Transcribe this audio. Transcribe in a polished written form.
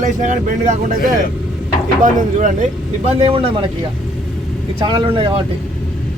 వేసినా కానీ బెండ్ కాకుండా అయితే ఇబ్బంది ఉంది చూడండి. ఇబ్బంది ఏముండదు మనకి ఇక, ఈ ఛానల్ ఉన్నాయి కాబట్టి.